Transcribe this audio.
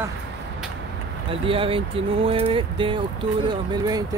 Al día 29 de octubre de 2020.